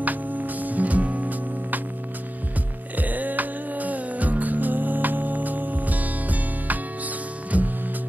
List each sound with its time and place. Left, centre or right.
0.0 s music: right
3.0 s music: right